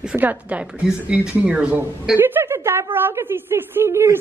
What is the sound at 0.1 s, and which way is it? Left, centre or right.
A woman's voice, centre.